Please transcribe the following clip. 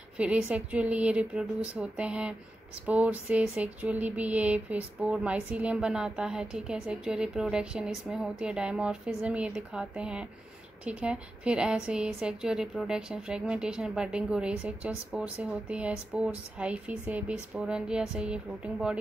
फिर एसेक्सुअली ये रिप्रोड्यूस होते हैं स्पोर से, सेक्सुअली भी ये फिर स्पोर माइसीलियम बनाता है, ठीक है। सेक्सुअल रिप्रोडक्शन इसमें होती है, डायमॉर्फिज्म ये दिखाते हैं, ठीक है। फिर ऐसे ये sexual reproduction fragmentation, budding और एसेक्सुअल स्पोर से होती है, स्पोर्स हाइफी से भी, स्पोरेंजिया से ये फ्लोटिंग बॉडी।